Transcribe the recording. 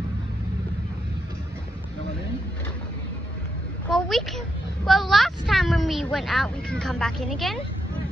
Well, last time when we went out, we can come back in again.